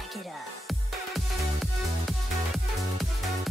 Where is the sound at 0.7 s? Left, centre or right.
Centre.